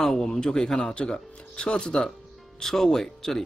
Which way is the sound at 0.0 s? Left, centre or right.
Centre.